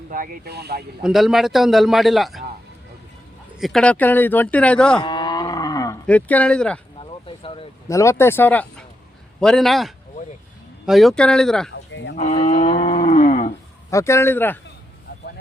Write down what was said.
ಒಂದು ಆಗೈತೆ, ಒಂದು ಆಗಿಲ್ಲ. ಒಂದು ಅಲ್ಲಿ ಮಾಡುತ್ತೆ, ಒಂದು ಅಲ್ಲಿ ಮಾಡಿಲ್ಲ. ಈ ಕಡೆ ಅವಕ್ಕೆ ಹೇಳಿ. ಇದು ಒಂಟಿನ ಇದು? ಇದಕ್ಕೇನು ಹೇಳಿದ್ರ? 45,000. 45,000. ವರಿನಾ? ಇವಕ್ಕೇನು ಹೇಳಿದ್ರ? ಅವಕ್ಕೇನು ಹೇಳಿದ್ರ?